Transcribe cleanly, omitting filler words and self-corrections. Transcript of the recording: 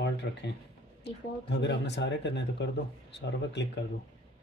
रखें। डिफ़ॉल्ट। अगर आपने सारे करने हैं तो कर दो, सारों पर क्लिक कर दो।